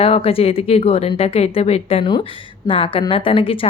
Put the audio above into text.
ఒక చేతికి గోరింటాకు అయితే పెట్టాను. నాకన్నా తనకి.